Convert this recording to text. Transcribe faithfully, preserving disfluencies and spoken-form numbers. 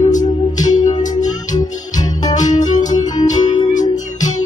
(no speech)